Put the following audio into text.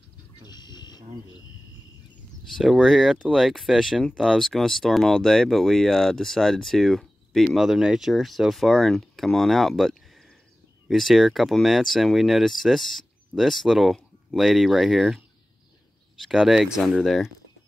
So we're here at the lake fishing. Thought it was going to storm all day, but we decided to beat Mother Nature so far and come on out. But we was here a couple minutes and we noticed this little lady right here. She's got eggs under there.